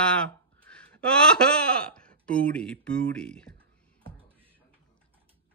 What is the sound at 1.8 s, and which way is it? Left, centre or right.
Speech, centre.